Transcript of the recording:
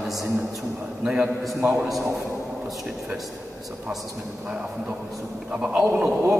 Sinne zuhalten. Naja, das Maul ist offen, das steht fest. Deshalb passt es mit den drei Affen doch nicht so gut. Aber Augen und Ohren.